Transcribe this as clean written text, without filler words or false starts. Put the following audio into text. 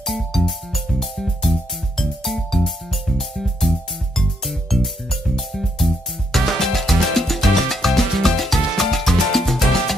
(no speech)